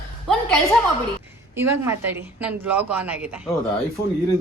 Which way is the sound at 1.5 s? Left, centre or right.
Centre.